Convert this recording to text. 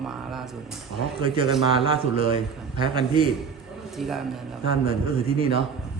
มาล่าสุด อ๋อเคยเจอกันมาล่าสุดเลย แพ้กันที่ ที่ราชดำเนินครับ ท่านเนินก็คือที่นี่เนาะ